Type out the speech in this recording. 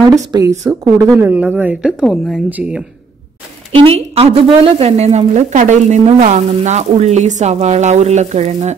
Space കൂടുതലുള്ളതായിട്ട് തോന്നുകയും ചെയ്യും. ഇനി അതുപോലെ തന്നെ നമ്മൾ കടയിൽ നിന്ന് വാങ്ങുന്ന ഉള്ളി, സവാള, ഉരുളക്കിഴങ്ങ്.